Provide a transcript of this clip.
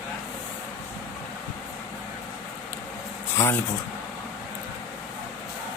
Albur.